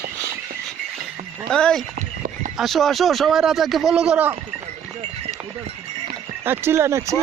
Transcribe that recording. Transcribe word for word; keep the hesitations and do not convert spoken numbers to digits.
এই আসো আসো, সবাই রাজাকে ফলো করো। Excellent, excellent.